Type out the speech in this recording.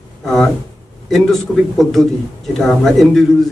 Endoscopic পদ্ধতি, যেটা আমরা এন্ডোইউরোলজি।